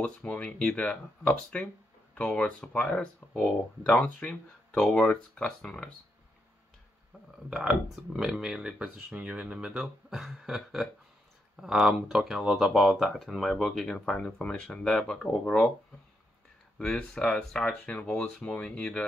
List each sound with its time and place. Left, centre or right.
0.0 s speech: left
7.9 s speech: centre
16.7 s speech: centre